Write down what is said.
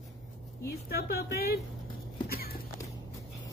You still pooping?